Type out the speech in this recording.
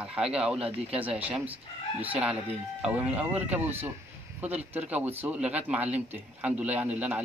على الحاجة اقولها دي كذا يا شمس، دوسين على دي، أو اركب وسوق. فضلت تركب وتسوق لغاية ما علمتها الحمد لله، يعني اللي أنا.